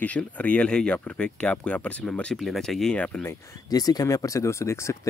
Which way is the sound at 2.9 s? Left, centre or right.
Left.